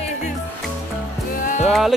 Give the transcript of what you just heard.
Wow.